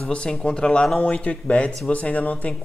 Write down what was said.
Você encontra lá na 188bet. Se você ainda não tem